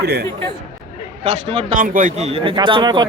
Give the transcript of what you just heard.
Customer দাম কয় কি? কাস্টমার কত?